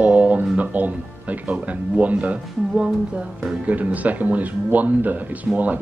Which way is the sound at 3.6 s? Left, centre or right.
Right.